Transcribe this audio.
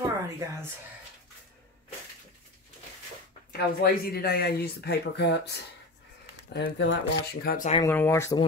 Alrighty, guys. I was lazy today. I used the paper cups. I didn't feel like washing cups. I am going to wash the one.